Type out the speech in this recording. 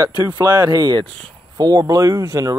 Got two flatheads, four blues, and the